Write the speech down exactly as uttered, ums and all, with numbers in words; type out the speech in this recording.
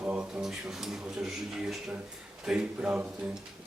O tę świątynię, chociaż Żydzi jeszcze tej prawdy.